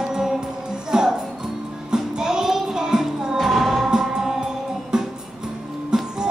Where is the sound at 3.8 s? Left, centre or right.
Centre.